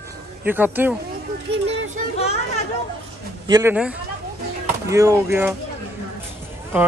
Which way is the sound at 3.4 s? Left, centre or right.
Centre.